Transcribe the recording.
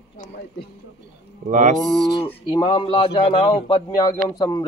Last. Om imam lajanao padmyagyam.